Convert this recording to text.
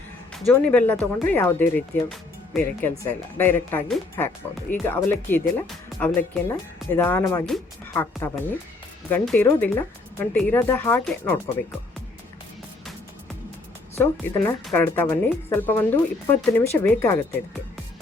ಜೋನಿ ಬೆಲ್ಲ ತೊಗೊಂಡ್ರೆ ಯಾವುದೇ ರೀತಿಯ ಬೇರೆ ಕೆಲಸ ಇಲ್ಲ, ಡೈರೆಕ್ಟಾಗಿ ಹಾಕ್ಬೋದು. ಈಗ ಅವಲಕ್ಕಿ ಇದೆಯಲ್ಲ, ಅವಲಕ್ಕಿಯನ್ನು ನಿಧಾನವಾಗಿ ಹಾಕ್ತಾ ಬನ್ನಿ. ಗಂಟು ಇರೋದಿಲ್ಲ, ಗಂಟು ಇರದ ಹಾಗೆ ನೋಡ್ಕೋಬೇಕು. ಸೊ ಇದನ್ನು ಕರಡ್ತಾ ಬನ್ನಿ. ಸ್ವಲ್ಪ ಒಂದು 20 ನಿಮಿಷ ಬೇಕಾಗುತ್ತೆ ಇದಕ್ಕೆ.